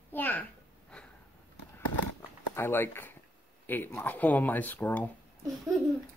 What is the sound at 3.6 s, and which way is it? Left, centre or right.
Speech, centre.